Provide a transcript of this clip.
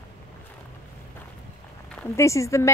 And this is the